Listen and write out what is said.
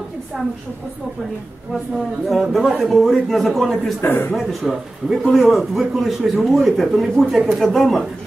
Самих, що в Костополі, власне. Давайте говорити на законних підставах. Знаєте що? Ви коли щось говорите, то не будьте як ця дама.